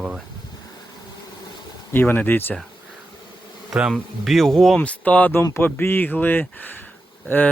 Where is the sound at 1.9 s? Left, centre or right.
Left.